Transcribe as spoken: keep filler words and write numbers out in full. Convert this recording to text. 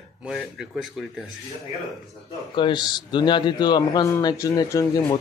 মই ৰিকুৱেষ্ট কৰি আছে। Guys, দুনিয়াতেতো আমাখান একজন একজনকে।